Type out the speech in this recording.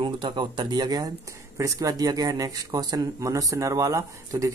का उत्तर दिया गया है। फिर इसके बाद दिया गया है नेक्स्ट क्वेश्चन मनुष्य नर वाला। तो देखिए।